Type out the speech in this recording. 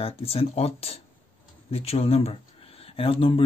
That it's an odd natural number. An odd number.